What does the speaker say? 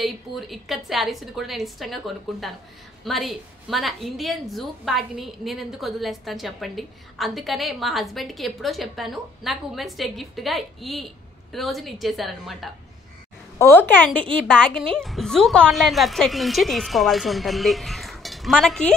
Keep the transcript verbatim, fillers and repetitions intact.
జైపూర్ ఇక్కత్ శారీస్ని కూడా నేను ఇష్టంగా కొనుక్కుంటాను. మరి మన ఇండియన్ జూక్ బ్యాగ్ని నేను ఎందుకు వదిలేస్తాను చెప్పండి. అందుకనే మా హస్బెండ్కి ఎప్పుడో చెప్పాను, నాకు ఉమెన్స్ డే గిఫ్ట్గా ఈ రోజుని ఇచ్చేసారనమాట. ఓకే అండి, ఈ బ్యాగ్ని zouk online website నుంచి తీసుకోవాల్సి ఉంటుంది. మనకి.